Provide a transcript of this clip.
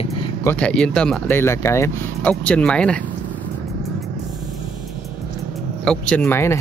Có thể yên tâm ạ. Đây là cái ốc chân máy này. Ốc chân máy này.